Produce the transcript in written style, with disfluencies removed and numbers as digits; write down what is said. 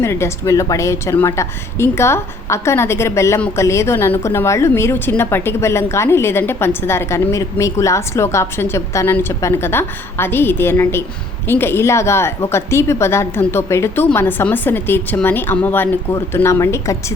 మీరు డస్ట్బిన్లో పడేయచ్చు అనమాట. ఇంకా అక్క నా దగ్గర బెల్లం ముక్క లేదు అని అనుకున్న వాళ్ళు మీరు చిన్న పట్టిక బెల్లం కానీ లేదంటే పంచదార కానీ, మీకు లాస్ట్లో ఒక ఆప్షన్ చెప్తానని చెప్పాను కదా, అది ఇదేనండి. ఇంకా ఇలాగా ఒక తీపి పదార్థంతో పెడుతూ మన సమస్యను తీర్చమని అమ్మవారిని కోరుతున్నామండి. ఖచ్చితంగా.